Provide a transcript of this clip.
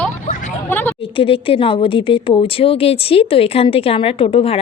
দেখতে দেখতে নবদ্বীপে পৌঁছেও গেছি। তো এখান থেকে আমরা টোটো ভাড়া।